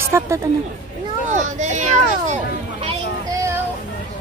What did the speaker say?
Stop that, anak. No. No.